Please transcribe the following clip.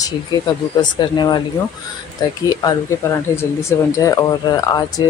छील के कद्दूकस करने वाली हूँ ताकि आलू के पराठे जल्दी से बन जाए। और आज